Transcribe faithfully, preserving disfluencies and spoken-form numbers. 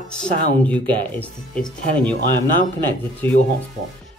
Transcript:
Sound you get is, is telling you I am now connected to your hotspot.